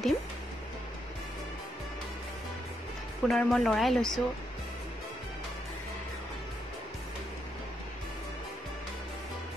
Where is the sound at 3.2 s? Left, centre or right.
Centre.